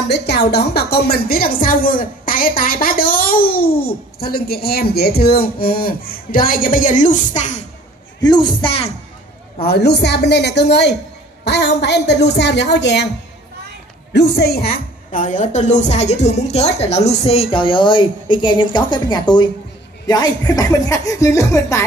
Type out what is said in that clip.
Để chào đón bà con mình phía đằng sau tại tại ba đô sau lưng chị em dễ thương. Ừ. Rồi giờ bây giờ Lusa, Lusa, rồi Lusa bên đây nè cưng ơi, phải không? Phải em tên Lusa nhỏ áo vàng Lucy hả? Trời ơi, tên Lusa dễ thương muốn chết rồi là Lucy, trời ơi, y chang như chó cái bên nhà tôi. Rồi bạn mình lưng lưng mình phải.